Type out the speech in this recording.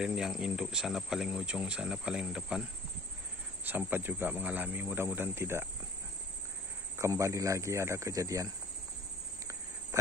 Yang induk sana paling ujung sana paling depan sempat juga mengalami, mudah-mudahan tidak kembali lagi ada kejadian.